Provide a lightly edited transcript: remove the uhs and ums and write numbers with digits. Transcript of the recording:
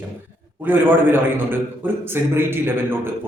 പുള്ളി ഒരുപാട് പേര് അറിയുന്നുണ്ട്. ഒരു സെലിബ്രിറ്റി ലെവലിലോട്ട്.